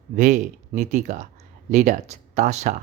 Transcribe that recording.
ভে, Nitika, লিডাচ, তাসা।